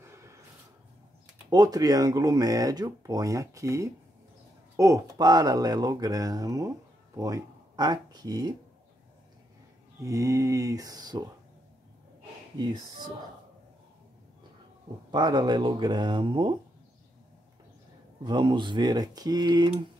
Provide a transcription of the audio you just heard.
O triângulo médio, põe aqui. O paralelogramo, põe aqui. Isso. Isso. O paralelogramo. Vamos ver aqui.